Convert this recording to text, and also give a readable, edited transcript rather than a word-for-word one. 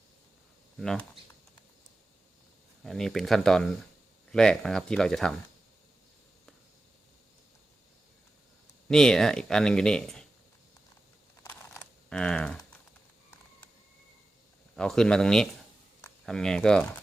เนาะ อันนี้เป็นขั้นตอนแรกนะครับที่เราจะทำ นี่นะอีกอันหนึ่งอยู่นี่ เอาขึ้นมาตรงนี้ ทำไงก็